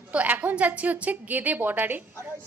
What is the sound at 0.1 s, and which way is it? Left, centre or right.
A woman's voice, right.